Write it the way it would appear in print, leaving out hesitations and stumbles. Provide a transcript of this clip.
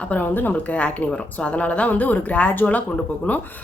அப்புறம் வந்து நம்மளுக்கு ஆக்னி வரும். ஸோ அதனால தான் வந்து ஒரு கிராஜுவலாக கொண்டு போகணும்.